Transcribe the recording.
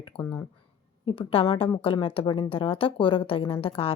పెట్టుకుందాం. ఇప్పుడు టమాటా ముక్కలు మెత్తబడిన తర్వాత కూరకు తగినంత కారం.